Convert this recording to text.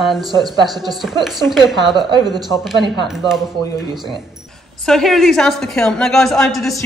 And so it's better just to put some clear powder over the top of any pattern bar before you're using it. So here are these out of the kiln. Now guys, I did this